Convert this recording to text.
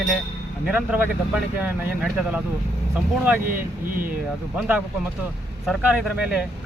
ಮೇಲೆ ನಿರಂತರವಾಗಿ ದಬ್ಬಾಳಿಕೆಯನ್ನು ಏನು ನಡೀತದಲ್ಲ, ಅದು ಸಂಪೂರ್ಣವಾಗಿ ಅದು ಬಂದ್ ಆಗಬೇಕು ಮತ್ತು ಸರ್ಕಾರ ಇದರ ಮೇಲೆ.